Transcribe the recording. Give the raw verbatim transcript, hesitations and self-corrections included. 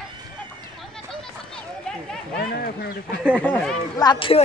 লাথি।